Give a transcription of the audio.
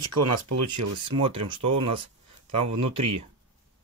У нас получилось. Смотрим, что у нас там внутри.